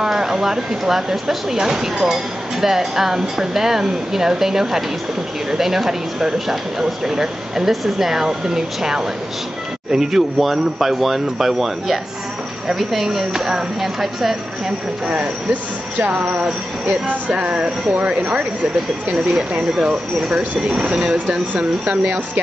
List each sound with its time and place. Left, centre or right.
0.0 s speech: centre
16.1 s speech: right
19.8 s speech: right